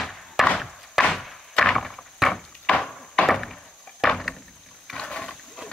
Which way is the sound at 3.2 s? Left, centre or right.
Centre.